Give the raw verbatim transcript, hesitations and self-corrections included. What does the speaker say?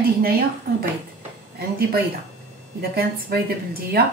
عندي هنايا البيض، عندي بيضة، إذا كانت بيضة بلديه.